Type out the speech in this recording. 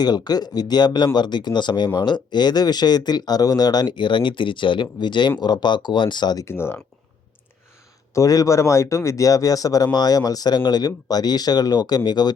ൾക്ക് വിദ്യാബലം വർദ്ധിക്കുന്ന സമയമാണ്. ഏത് വിഷയത്തിൽ അറിവ് നേടാൻ ഇറങ്ങിത്തിരിച്ചാലും വിജയം ഉറപ്പാക്കുവാൻ സാധിക്കുന്നതാണ്. തൊഴിൽപരമായിട്ടും വിദ്യാഭ്യാസപരമായ മത്സരങ്ങളിലും പരീക്ഷകളിലുമൊക്കെ മികവ്.